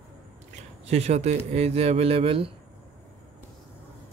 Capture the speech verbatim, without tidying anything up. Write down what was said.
সেই সাথে এই যে অ্যাভেলেবেল।